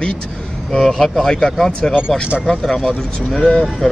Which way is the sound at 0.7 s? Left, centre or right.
Centre.